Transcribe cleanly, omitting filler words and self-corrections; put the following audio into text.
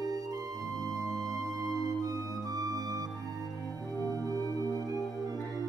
(no speech)